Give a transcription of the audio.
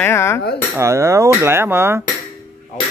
Hả? Ờ, lẻ mà.